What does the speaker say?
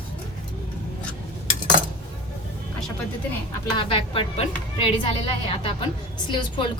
अशा पद्धतीने आपला हा बॅक पार्ट पण रेडी झालेला आहे. आता आपण स्लीव्ज फोल्ड.